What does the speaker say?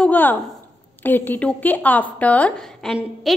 होगा? 82 के after and.